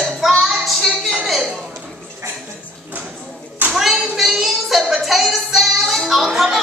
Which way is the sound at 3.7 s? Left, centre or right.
Centre.